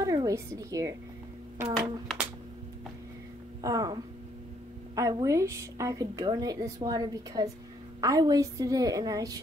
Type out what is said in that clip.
Water wasted here. I wish I could donate this water because I wasted it and I